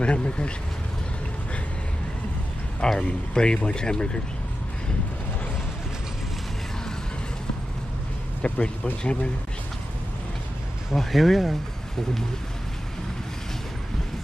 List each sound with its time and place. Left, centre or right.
0.0 s speech: left
3.0 s speech: left
8.4 s speech: left
9.0 s speech: left
10.9 s speech: centre